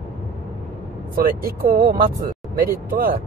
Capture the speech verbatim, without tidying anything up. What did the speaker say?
それ以降を待つメリットは。